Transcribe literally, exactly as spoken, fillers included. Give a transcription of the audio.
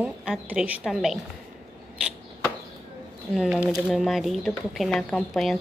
A três também. No nome do meu marido, porque na campanha.